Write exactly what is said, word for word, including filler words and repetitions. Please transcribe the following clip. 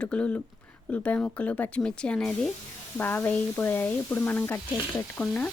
ఉల్లిపాయ ముక్కలు, పచ్చిమిర్చి అనేది బాగా వేగిపోయాయి. ఇప్పుడు మనం కట్ చేసి పెట్టుకున్న.